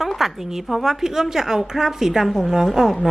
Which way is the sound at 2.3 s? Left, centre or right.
Centre.